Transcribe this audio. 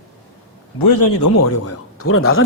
무회전이 너무 어려워요. 돌아 나간.